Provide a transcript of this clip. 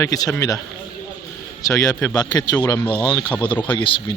활기찹니다. 저기 앞에 마켓 쪽으로 한번 가보도록 하겠습니다.